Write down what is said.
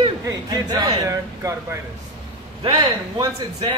Hey, kids out there, you gotta buy this. Then, once it's